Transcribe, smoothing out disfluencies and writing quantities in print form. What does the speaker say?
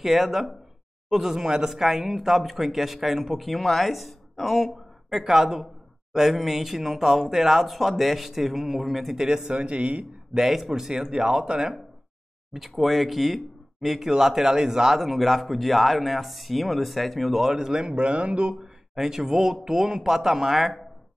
Queda, todas as moedas caindo, tá? O Bitcoin Cash caindo um pouquinho mais. Então, mercado levemente não está alterado, só a Dash teve um movimento interessante aí, 10% de alta, né? Bitcoin aqui meio que lateralizada no gráfico diário, né? Acima dos 7 mil dólares. Lembrando, a gente voltou no patamar.